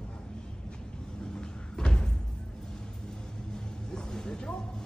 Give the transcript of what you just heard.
Is this the original?